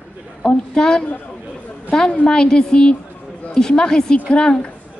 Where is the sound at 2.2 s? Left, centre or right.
Centre.